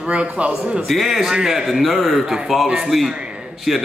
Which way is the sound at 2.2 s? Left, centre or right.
Centre.